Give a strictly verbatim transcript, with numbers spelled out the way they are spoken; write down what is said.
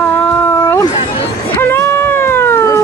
Hello.